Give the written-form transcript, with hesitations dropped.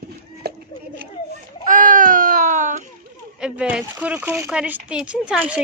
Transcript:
Evet, kuru kum karıştığı için tam.